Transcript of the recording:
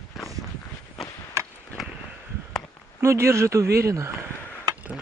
Ну, держит уверенно.